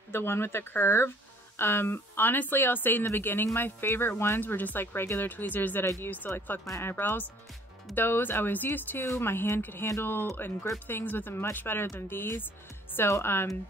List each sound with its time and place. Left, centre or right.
0.1 s speech: left
6.6 s speech: left